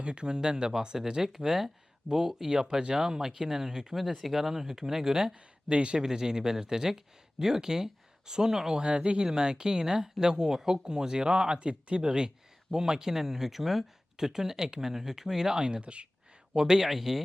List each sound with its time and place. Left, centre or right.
0.0 s speech: right
1.5 s speech: centre
3.9 s speech: centre
5.3 s speech: right
6.0 s speech: right
8.8 s speech: right
11.6 s speech: right
12.0 s speech: right
15.8 s speech: right
16.5 s speech: right
16.9 s speech: centre